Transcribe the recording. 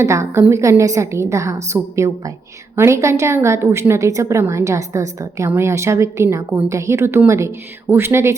उष्णता कमी करण्यासाठी 10 सोपे उपाय. अनेकांच्या अंगात उष्णतेचं प्रमाण जास्त असतं, त्यामुळे अशा व्यक्तींना कोणत्याही ऋतूमध्ये उष्णतेचा.